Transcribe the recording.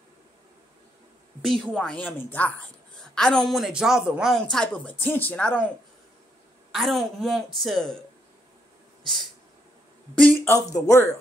Be who I am in God. I don't want to draw the wrong type of attention. I don't want to be of the world.